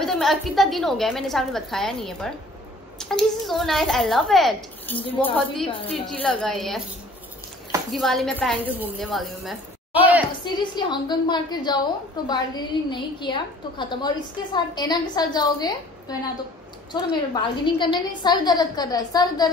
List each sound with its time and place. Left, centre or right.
0.0 s a woman's voice: centre
5.7 s a woman's voice: centre
6.0 s a woman's voice: centre
7.9 s a woman's voice: centre
10.4 s a woman's voice: centre